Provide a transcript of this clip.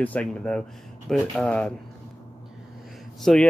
Good segment though. But so yeah.